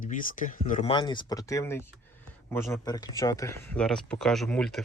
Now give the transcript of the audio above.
Підвіски, нормальний, спортивний, можна переключати. Зараз покажу.